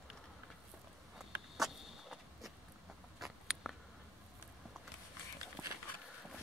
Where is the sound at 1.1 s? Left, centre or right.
Centre.